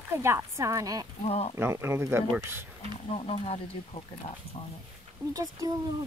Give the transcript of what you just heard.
Polka dots on it. Well, No, I don't think that works. I don't know how to do polka dots on it. You just do a little.